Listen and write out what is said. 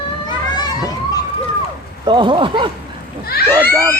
โทษครับ